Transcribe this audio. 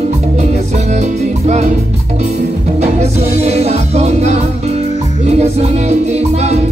Y que suene el timbal, y que suene la conga, y que suene el timbal.